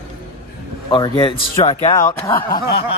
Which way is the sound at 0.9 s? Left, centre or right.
Centre.